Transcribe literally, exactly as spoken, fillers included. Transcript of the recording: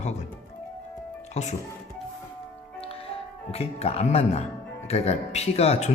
허근. 허수. 오케이? 그러니까 안 만나. 그러니까, 그러니까 P가 존.